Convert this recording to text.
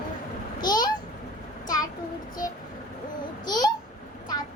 কে চাটু কে।